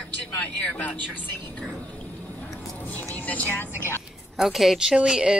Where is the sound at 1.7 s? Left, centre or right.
Left.